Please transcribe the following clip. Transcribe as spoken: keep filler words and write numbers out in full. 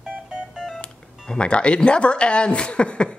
Oh my God, it never ends!